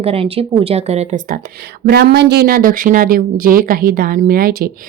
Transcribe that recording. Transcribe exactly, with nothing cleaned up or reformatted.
शंकरांची पूजा करत असतात. ब्राह्मणजींना दक्षिणा देऊन जे काही दान मिळायचे.